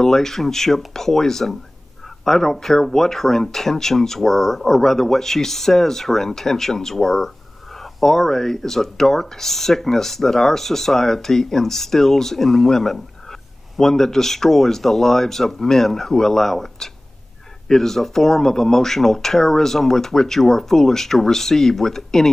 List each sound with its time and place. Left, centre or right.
0.0 s speech: centre